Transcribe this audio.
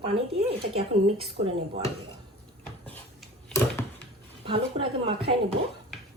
পানি দিয়ে এটাকে এখন মিক্স করে নেব। আগে ভালো করে আগে মাখায় নেব।